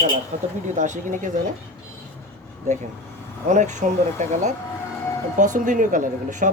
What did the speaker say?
Colour, হয়তো ভিডিওতে আসে কিনা কে জানে। দেখেন অনেক সুন্দর একটা কালার, পছন্দনীয় কালার এগুলো সব।